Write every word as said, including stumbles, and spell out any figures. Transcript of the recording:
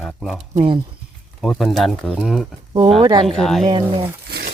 หักเนาะ แมน โอ้ยเพิ่นดันขึ้น โอ้ดันขึ้นแมนแมน